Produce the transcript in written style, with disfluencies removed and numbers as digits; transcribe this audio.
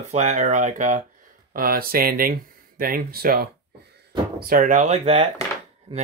Flat or like a sanding thing. So started out like that. And